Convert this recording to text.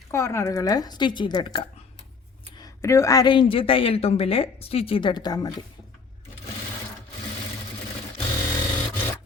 കോർണറുകൾ stitch ചെയ്തെടുക്കാം. ഒരു അര ഇഞ്ച് തയ്യൽ തുമ്പിൽ സ്റ്റിച്ച് ചെയ്തെടുത്താൽ മതി.